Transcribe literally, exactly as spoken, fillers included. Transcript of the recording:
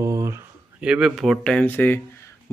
और ये भी बहुत टाइम से।